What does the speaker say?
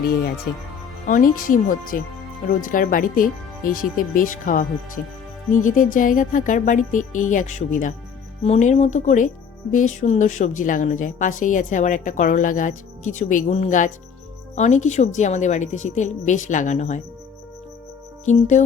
দাঁড়িয়ে গেছে। অনেক শিম হচ্ছে। রোজগার বাড়িতে এই শীতে বেশ খাওয়া হচ্ছে। নিজেদের জায়গা থাকার বাড়িতে এই এক সুবিধা, মনের মতো করে বেশ সুন্দর সবজি লাগানো যায়। পাশেই আছে আবার একটা করলা গাছ, কিছু বেগুন গাছ, অনেকই সবজি আমাদের বাড়িতে শীতে বেশ লাগানো হয়, কিনতেও।